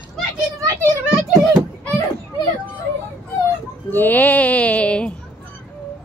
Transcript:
เย้